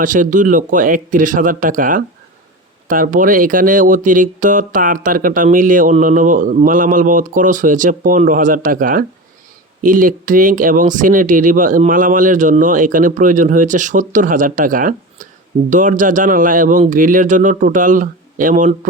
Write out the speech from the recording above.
আসে 2,31,000 টাকা। তারপরে এখানে অতিরিক্ত তার তারকাটা মিলিয়ে অন্যান্য মালামাল বাবদ খরচ হয়েছে 15,000 টাকা। ইলেকট্রিক এবং স্যানিটারি মালামালের জন্য এখানে প্রয়োজন হয়েছে 70,000 টাকা। দরজা, জানালা এবং গ্রিলের জন্য টোটাল অ্যামাউন্ট।